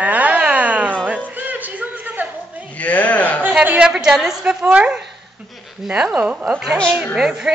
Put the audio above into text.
Wow. That's good. She's almost got that whole thing. Yeah. Have you ever done this before? No. Okay. Very pretty.